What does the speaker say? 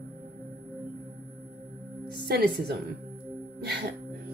Cynicism.